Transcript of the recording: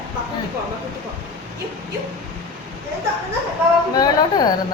മേളോട്ട് കയറുന്നു.